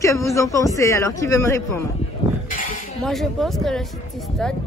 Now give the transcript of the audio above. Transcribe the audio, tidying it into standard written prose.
Que vous en pensez? Alors, qui veut me répondre? Moi, je pense que le City Stade